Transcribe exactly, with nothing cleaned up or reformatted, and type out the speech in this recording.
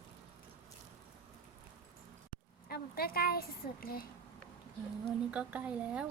เอาแบบใกล้ๆสุดๆเลย เออนี่ก็ใกล้แล้ว